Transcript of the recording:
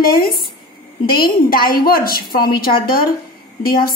Lens then diverge from each other. They are.